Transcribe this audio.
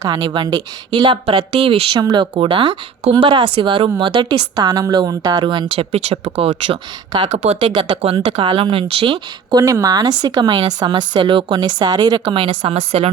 కానివ్వండి, ఇలా ప్రతి విషయంలో కూడా కుంభరాశి వారు మొదటి స్థానంలో ఉంటారు అని చెప్పి చెప్పుకోవచ్చు. కాకపోతే గత కొంతకాలం నుంచి కొన్ని మానసికమైన సమస్యలు, కొన్ని శారీరకమైన సమస్యలు.